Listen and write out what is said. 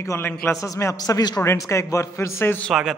Online classes में आप सभी स्टूडेंट्स का एक बार फिर से स्वागत।